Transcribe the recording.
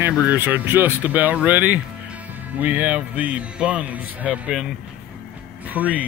Hamburgers are just about ready. We have the buns have been